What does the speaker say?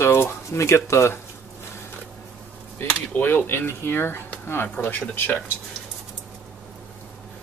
So let me get the baby oil in here. Oh, I probably should have checked.